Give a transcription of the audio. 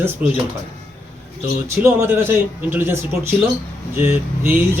প্রয়োজন হয়। তো ছিল আমাদের কাছে ইন্টেলিজেন্স রিপোর্ট ছিল যে এই।